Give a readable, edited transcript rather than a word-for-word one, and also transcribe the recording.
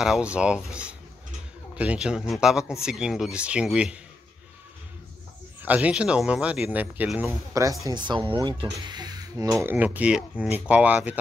Os ovos. Porque a gente não tava conseguindo distinguir. A gente não, meu marido, né? Porque ele não presta atenção muito em qual ave tá.